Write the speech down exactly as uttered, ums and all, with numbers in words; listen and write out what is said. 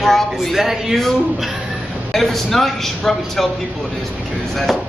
Probably Is that you? And if it's not, you should probably tell people it is, because that's